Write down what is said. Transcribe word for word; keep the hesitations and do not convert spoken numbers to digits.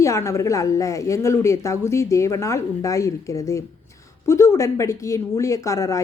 தகுதியானவர்கள் அல்ல. எங்களுடைய தகுதி தேவனால் உண்டாயிருக்கிறது. புது உடன்படிக்கையின் ஊழியக்காரராய்.